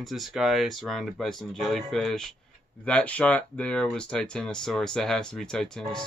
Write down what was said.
Guy surrounded by some jellyfish. That shot there was Titanosaurus. That has to be Titanosaurus.